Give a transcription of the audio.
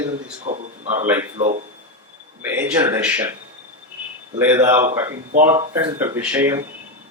తీసుకోబోతున్నారు లైఫ్లో, major decision లేదా ఒక ఇంపార్టెంట్ విషయం.